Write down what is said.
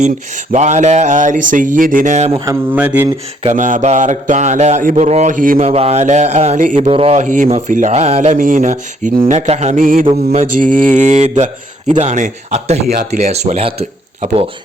وعلى آل سيدنا മുഹമ്മദിൻ കമാ ബാറക്ത അലാ ഇബ്രാഹീമ വഅലാ ആലി ഇബ്രാഹീമ ഫിൽ ആലമീന ഇന്നക ഹമീദും മജീദ്. ഇതാണ് അത്തഹിയാത്തിലെ സ്വലാത്ത്. അപ്പോൾ